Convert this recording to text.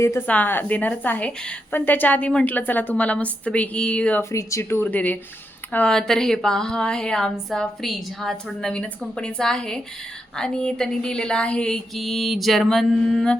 देणारच आहे, पण त्याच्या आधी म्हटलं चला तुम्हाला मस्तपैकी फ्रीजची टूर देते. तर हे पहा, हा आहे आमचा फ्रीज. हा थोडा नवीनच कंपनीचा आहे आणि त्यांनी लिहिलेलं आहे की जर्मन.